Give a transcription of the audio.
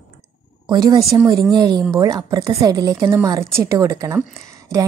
ഒരു വശം മൊരിഞ്ഞ് കഴിയുമ്പോൾ അപ്പുറത്തെ സൈഡിലേക്കൊന്ന് മറിച്ചിട്ട് കൊടുക്കണം.